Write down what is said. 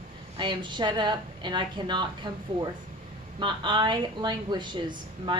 I am shut up, and I cannot come forth. My eye languishes, my